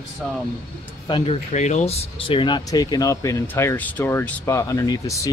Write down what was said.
Some fender cradles, so you're not taking up an entire storage spot underneath the seat.